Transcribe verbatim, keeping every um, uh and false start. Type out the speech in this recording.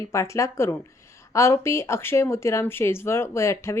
पाठलाग करून आरोपी अक्षय मोतीराम शेजवळ, वय अठ्ठावीस.